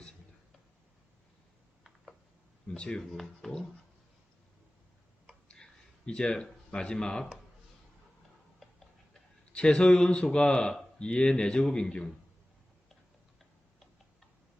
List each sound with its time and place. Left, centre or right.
2.7 s speech: centre
3.0 s speech: centre
6.1 s speech: centre
9.5 s speech: centre